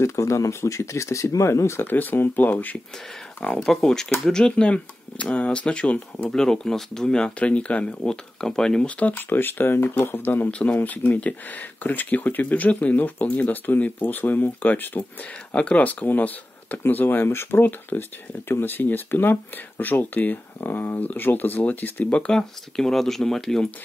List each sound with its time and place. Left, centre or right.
0.0 s speech: left
1.9 s speech: left
3.4 s speech: centre; by 6.3 s left
6.3 s speech: centre
9.0 s speech: left
22.3 s speech: centre